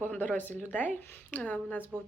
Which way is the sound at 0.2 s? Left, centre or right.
Left.